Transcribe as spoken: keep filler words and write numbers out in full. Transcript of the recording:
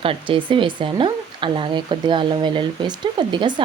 Cut చేసి వేసాను. అలాగే కొద్దిగా అల్లం వెల్లుల్లి పేస్ట్, కొద్దిగా.